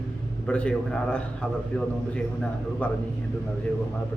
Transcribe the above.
ഇവിടെ ശൈഖുനാടെ ഹദർത്തിൽ വന്നുകൊണ്ട് ശൈഖുനാനോട് പറഞ്ഞ് എന്തെന്നാണ് ബഹുമാനപ്പെട്ട.